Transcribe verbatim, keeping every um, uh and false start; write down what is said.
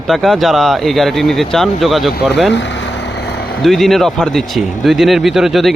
টাকা। যারা এই গাড়িটি নিতে চান, যোগাযোগ করবেন। দুই দিনের অফার দিচ্ছি, দুই দিনের ভিতরে যদি।